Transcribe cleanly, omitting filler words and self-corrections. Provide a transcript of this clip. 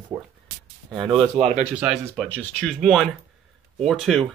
Forth. And I know that's a lot of exercises, but just choose one or two.